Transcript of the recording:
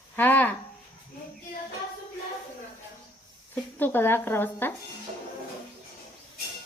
हा. सुटतो का 11 वाजता?